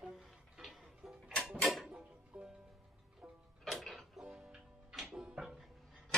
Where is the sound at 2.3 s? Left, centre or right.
Centre.